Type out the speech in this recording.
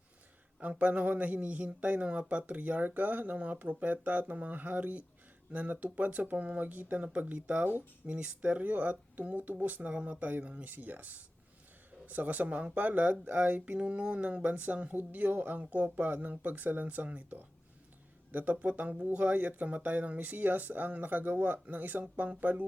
Ang panahon na hinihintay ng mga patriarka, ng mga propeta at ng mga hari na natupad sa pamamagitan ng paglitaw, ministeryo at tumutubos na kamatayan ng Mesiyas. Sa kasamaang palad ay pinuno ng bansang Hudyo ang kopa ng pagsalansang nito. Datapwat ang buhay at kamatayan ng Mesiyas ang nakagawa ng isang pangpalu.